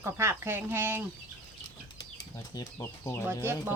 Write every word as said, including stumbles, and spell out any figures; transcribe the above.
ขภาพแข็งแรง บ่เจ็บบ่ป่วย บ่เจ็บบ่